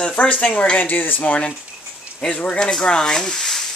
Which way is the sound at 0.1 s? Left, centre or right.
Left.